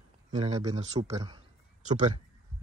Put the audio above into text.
Miren, ahí viene el súper. Súper.